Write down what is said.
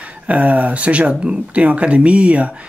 Seja tem uma academia.